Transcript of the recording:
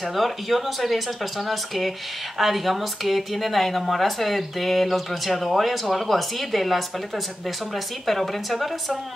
Yo no soy de esas personas que, digamos que tienden a enamorarse de los bronceadores o algo así, de las paletas de sombra sí, pero bronceadores son